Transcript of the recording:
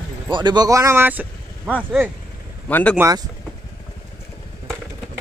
Mau dibawa kemana, Mas? Mas, Mandek, Mas.